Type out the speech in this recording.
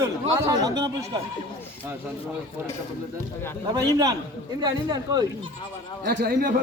সান্ত্বনা পুরস্কার। তারপর ইমরান। ইমরান, ইমরান কই? আচ্ছা, ইমরান।